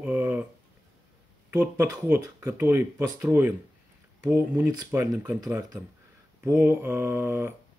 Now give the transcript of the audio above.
Тот подход, который построен по муниципальным контрактам, по